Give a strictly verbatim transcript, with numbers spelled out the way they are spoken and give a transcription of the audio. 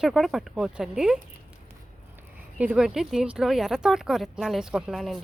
కూడా పట్టుకోవచ్చండి. ఇదిగోండి, దీంట్లో ఎర్ర తోటకూర విత్తనాలు వేసుకుంటున్నానండి.